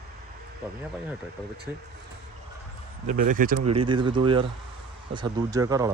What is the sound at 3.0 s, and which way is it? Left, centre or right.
Speech, right.